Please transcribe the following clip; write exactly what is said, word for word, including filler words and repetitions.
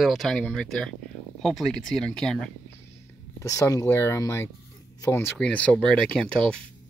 Little tiny one right there. Hopefully you can see it on camera. The sun glare on my phone screen is so bright I can't tell if